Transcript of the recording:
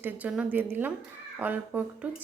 এর জন্য দিয়ে দিলাম অল্প একটু।